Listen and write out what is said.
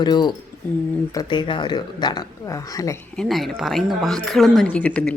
ഒരു പ്രത്യേക ഒരു ഇതാണ് അല്ലേ? എന്നാ അതിന് പറയുന്ന വാക്കുകളൊന്നും എനിക്ക് കിട്ടുന്നില്ല.